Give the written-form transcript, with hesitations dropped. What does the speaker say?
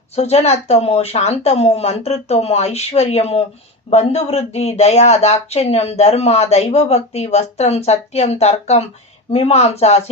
సుజనత్వము, శాంతము, మంతృత్వము, ఐశ్వర్యము, బంధువృద్ధి, దయా, దాక్షిణ్యం, ధర్మ, దైవభక్తి, వస్త్రం, సత్యం, తర్కం, మీమాంస.